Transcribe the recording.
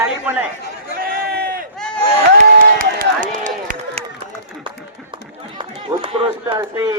पण आहे आणि उत्कृष्ट असे.